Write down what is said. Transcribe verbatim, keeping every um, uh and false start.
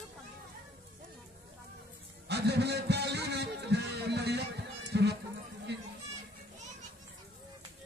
आज जब ले ताली ना बजे मैया सुना।